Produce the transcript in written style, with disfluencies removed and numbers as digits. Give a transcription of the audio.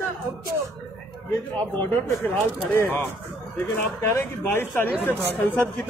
अब तो ये जो आप बॉर्डर पे फिलहाल खड़े हैं, लेकिन आप कह रहे हैं कि 22 तारीख से संसद की।